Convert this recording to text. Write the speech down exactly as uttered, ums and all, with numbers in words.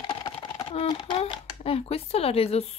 Uh-huh. Eh, questo l'ha reso.